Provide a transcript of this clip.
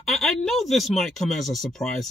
I know this might come as a surprise.